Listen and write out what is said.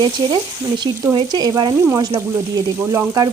চেড়ে মানে সিদ্ধ হয়েছে। এবার আমি মশলাগুলো দিয়ে দেবো। লঙ্কার।